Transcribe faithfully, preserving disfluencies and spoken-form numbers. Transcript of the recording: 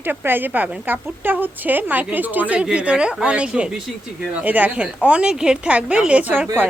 এটা প্রাইজে পাবেন। কাপড়টা হচ্ছে মাইক্রো স্টিচের ভিতরে, অনেক ঘের। বিশ ইঞ্চি ঘের আছে। এই দেখেন, অনেক ঘের থাকবে, লেস ওয়ার্ক করা।